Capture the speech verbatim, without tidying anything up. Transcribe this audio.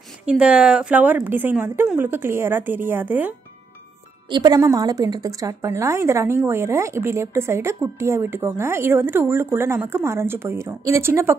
இந்த flower design வந்துட்டு உங்களுக்கு கிளியராக தெரியாது. இப்போ நம்ம மாலை பின்னுறதுக்கு ஸ்டார்ட் பண்ணலாம். இந்த ரன்னிங் ஒயரை இப்படி லெஃப்ட் சைடு குட்டியாக விட்டுக்கோங்க. இது வந்துட்டு உள்ளுக்குள்ளே நமக்கு மறைஞ்சு போயிடும். இந்த சின்ன பக்கம்.